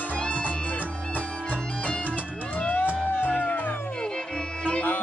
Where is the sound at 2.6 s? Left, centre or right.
Left.